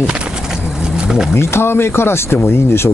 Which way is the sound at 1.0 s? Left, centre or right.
Centre.